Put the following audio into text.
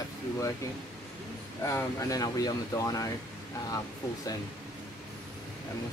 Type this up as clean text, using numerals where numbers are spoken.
To be working, and then I'll be on the dyno full send, and we'll